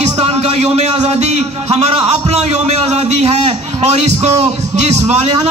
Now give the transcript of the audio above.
पाकिस्तान का योम आज़ादी हमारा अपना योम आज़ादी है और इसको जिस वालिहाना।